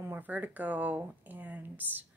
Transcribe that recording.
More vertigo and